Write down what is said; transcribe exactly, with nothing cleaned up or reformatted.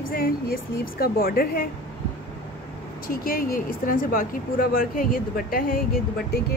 हैं, ये स्लीव्स का बॉर्डर है, ठीक है। ये इस तरह से बाकी पूरा वर्क है। ये दुपट्टा है, ये दुपट्टे के।